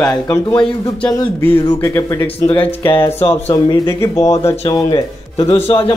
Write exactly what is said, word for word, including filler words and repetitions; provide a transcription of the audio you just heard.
Welcome to my YouTube channel Biru के के prediction. तो गाइस कैसे हो आप सब, उम्मीद है कि बहुत अच्छे होंगे। तो दोस्तों आज हम।